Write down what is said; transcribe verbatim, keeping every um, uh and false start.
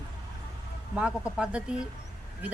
మాకు ఒక పద్ధతి.